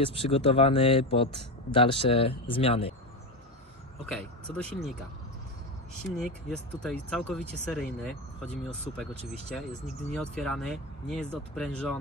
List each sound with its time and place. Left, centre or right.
0.0 s speech: centre
4.6 s speech: centre
6.0 s speech: centre
9.6 s speech: centre